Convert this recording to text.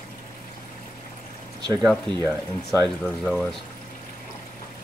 Check out the inside of those zoas.